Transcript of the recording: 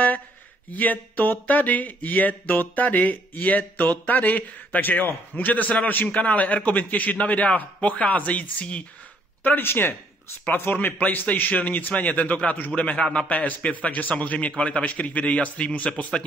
Je to tady, je to tady, je to tady. Takže jo, můžete se na dalším kanále Erkobin těšit na videa pocházející tradičně z platformy PlayStation, nicméně tentokrát už budeme hrát na PS5, takže samozřejmě kvalita veškerých videí a streamů se podstatně